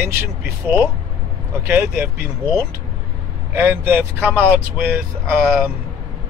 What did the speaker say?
Mentioned before, okay, they've been warned, and they've come out with.